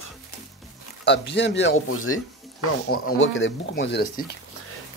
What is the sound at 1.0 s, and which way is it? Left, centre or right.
Speech, left.